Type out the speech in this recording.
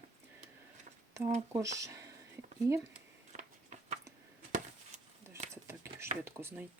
Також і де ж це так їх швидко знайти?